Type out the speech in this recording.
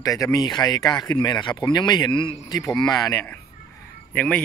แต่จะมีใครกล้าขึ้นไหมล่ะครับ ผมยังไม่เห็นที่ผมมาเนี่ย ยังไม่